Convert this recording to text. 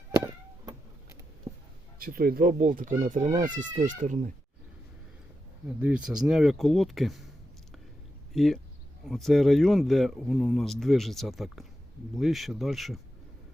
Чи то й два болтика на 13 з тої сторони. Дивіться, зняв я колодки. І оцей район, де воно у нас движеться так ближче, далі.